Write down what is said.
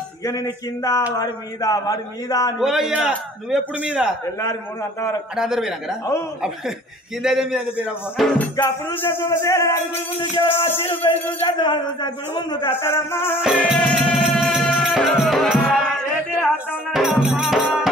ఇక నేను కింద వాడి మీద వాడి మీద. ఓయ్యా నువ్వెప్పుడు మీద? తెల్లారి 3 గంటల వరకు. అంటే అందరు పోయినాకరా? కింద అయితే మీద పోయినా. అప్పుడు గుడి ముందు గుడి ముందు కట్టడమ్మా.